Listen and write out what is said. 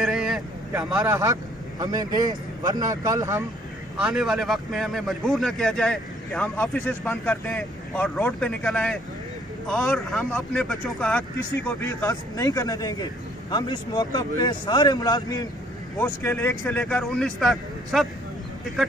रहे हैं कि हमारा हक हमें दें, वरना कल हम आने वाले वक्त में हमें मजबूर न किया जाए कि हम ऑफिस बंद कर दें और रोड पे निकल आएँ, और हम अपने बच्चों का हक किसी को भी ग़स्ब नहीं करने देंगे। हम इस मौक़ पे सारे मुलाजमीन वो स्केल 1 से लेकर 19 तक सब इकट्ठे।